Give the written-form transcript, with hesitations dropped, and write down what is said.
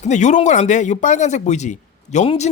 근데 요런 건 안 돼. 이 빨간색 보이지? 영진.